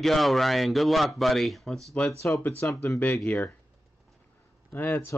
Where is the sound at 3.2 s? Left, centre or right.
Left.